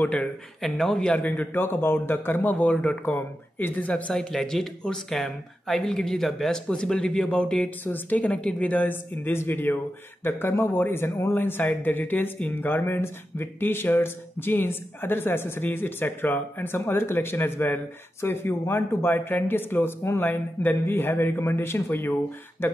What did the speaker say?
Reporter, and now we are going to talk about the Karmavor.com. Is this website legit or scam? I will give you the best possible review about it, so stay connected with us in this video. The Karmavor is an online site that retails in garments with t-shirts, jeans, other accessories, etc. and some other collection as well. So if you want to buy trendiest clothes online, then we have a recommendation for you. The